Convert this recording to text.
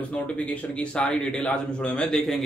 इस नोटिफिकेशन की सारी डिटेल आज हम इस वीडियो में देखेंगे।